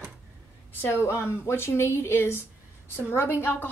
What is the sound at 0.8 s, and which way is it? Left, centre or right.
Speech, left.